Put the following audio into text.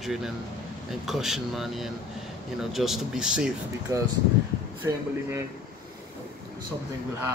And cushion money, and just to be safe, because family, man, something will happen.